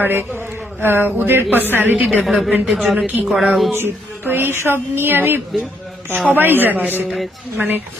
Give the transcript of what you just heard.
পারে, ওদের পার্সোনালিটি ডেভেলপমেন্টের জন্য কি করা উচিত। তো এই সব নিয়ে আমি, সবাই জানে সেটা, মানে।